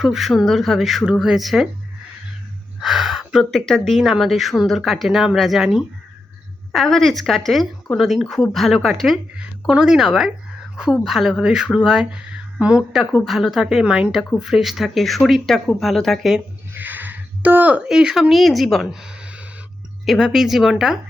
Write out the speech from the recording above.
খুব সুন্দরভাবে শুরু হয়েছে। প্রত্যেকটা দিন আমাদের সুন্দর কাটে না, আমরা জানি। অ্যাভারেজ কাটে, কোনো দিন খুব ভালো কাটে, কোনো দিন আবার খুব ভালোভাবে শুরু হয়। মুডটা খুব ভালো থাকে, মাইন্ডটা খুব ফ্রেশ থাকে, শরীরটা খুব ভালো থাকে। তো এইসব নিয়েই জীবন, এভাবেই জীবনটা।